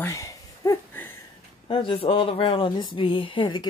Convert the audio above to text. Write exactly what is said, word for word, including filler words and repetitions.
I'm just all around on this bed. Had to get